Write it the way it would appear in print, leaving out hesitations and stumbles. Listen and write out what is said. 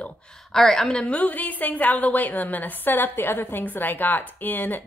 All right, I'm gonna move these things out of the way and I'm gonna set up the other things that I got in